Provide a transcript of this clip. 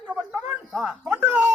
பட்டவன்.